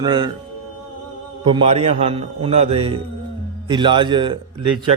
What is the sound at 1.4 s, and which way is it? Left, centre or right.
A man's voice, centre.